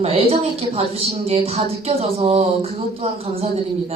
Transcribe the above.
정말 애정 있게 봐주신 게 다 느껴져서 그것 또한 감사드립니다.